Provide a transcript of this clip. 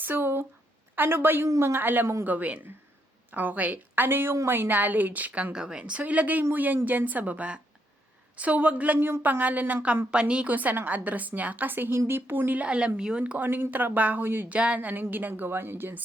So, ano ba yung mga alam mong gawin? Okay, ano yung may knowledge kang gawin? So, ilagay mo yan dyan sa baba. So, wag lang yung pangalan ng company kung saan ang address niya kasi hindi po nila alam yun kung ano yung trabaho nyo dyan, ano yung ginagawa nyo dyan.